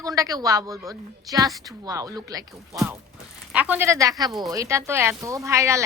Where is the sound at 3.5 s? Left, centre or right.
Centre.